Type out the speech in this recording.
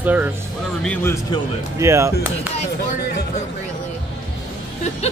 Served. Whatever, me and Liz killed it. Yeah. You guys ordered appropriately.